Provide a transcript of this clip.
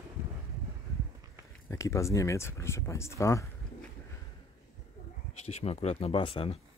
Ekipa z Niemiec, proszę Państwa. Szliśmy akurat na basen.